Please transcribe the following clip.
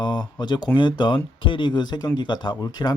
어제 공연했던 K리그 3경기가 다 올킬합니다.